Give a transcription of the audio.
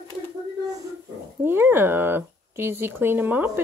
Yeah. Do you clean them up?